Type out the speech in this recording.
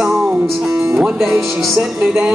Songs. One day she set me down.